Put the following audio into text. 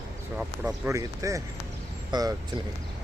So అప్పుడు upload చేస్తే వచ్చినాయి.